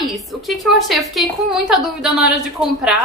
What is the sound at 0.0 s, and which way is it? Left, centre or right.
A woman's voice, centre.